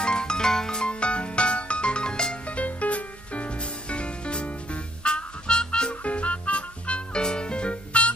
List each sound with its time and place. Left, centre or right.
0.0 s music: centre
2.5 s music: left; by 5.9 s centre
6.0 s music: left